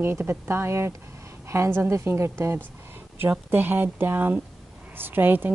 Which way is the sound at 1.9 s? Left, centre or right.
Right.